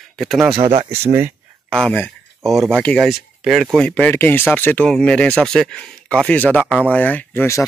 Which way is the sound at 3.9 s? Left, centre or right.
Left.